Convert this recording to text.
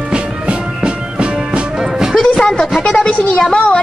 富士山と武田菱に山を。